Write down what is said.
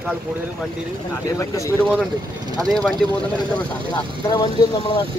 കൂടുതൽ വണ്ടിയിൽ സ്പീഡ് പോകുന്നുണ്ട്. അതേ വണ്ടി പോകുന്നുണ്ട്, വലിയ പ്രശ്നം. അങ്ങനെ അത്ര വണ്ടിയൊന്നും നമ്മളെ നാട്ടിൽ.